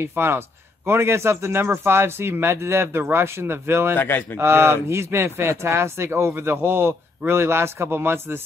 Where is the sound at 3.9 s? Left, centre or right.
Left.